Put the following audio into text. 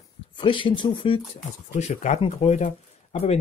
frisch hinzufügt, also frische Gartenkräuter. Aber wenn